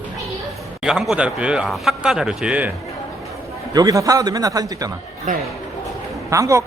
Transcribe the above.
이거 한국어 자료실, 아, 학과 자료실. 여기서 사람들 맨날 사진 찍잖아. 네. 한국어.